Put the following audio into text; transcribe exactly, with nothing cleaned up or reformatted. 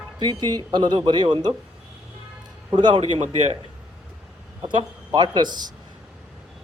ಪ್ರೀತಿ ಅನ್ನೋದು ಬರೀ ಒಂದು ಹುಡುಗ ಹುಡುಗಿ ಮಧ್ಯೆ ಅಥವಾ ಪಾರ್ಟ್ನರ್ಸ್.